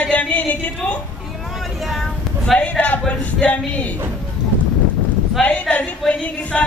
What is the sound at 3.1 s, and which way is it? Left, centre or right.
Speech, left.